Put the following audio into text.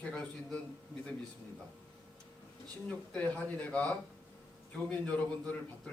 갈 수 있는 믿음이 있습니다. 16대 한인회가 교민 여러분들을 받들.